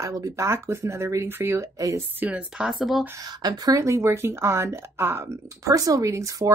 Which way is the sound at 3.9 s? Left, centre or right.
Right.